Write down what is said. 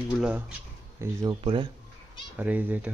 এগুলা এই যে উপরে, আর এই যে এটা।